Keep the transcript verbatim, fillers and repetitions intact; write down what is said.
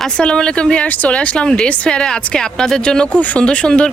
আসসালামু আলাইকুম ভিউয়ার্স, চলে আসলাম ড্রেস ফেয়ারে। আজকে আপনাদের জন্য খুব সুন্দর সুন্দর।